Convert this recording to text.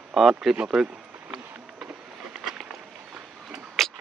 អត់คลิปមកព្រឹក។